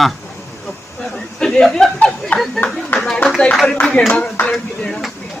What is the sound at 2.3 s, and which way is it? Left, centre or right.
Speech, left.